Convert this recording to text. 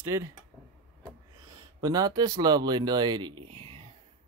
But not this lovely lady.